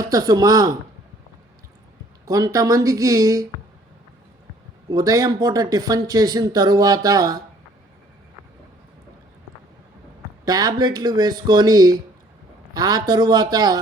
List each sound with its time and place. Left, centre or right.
0.0 s speech: centre
2.2 s speech: centre
4.9 s speech: centre
10.4 s speech: centre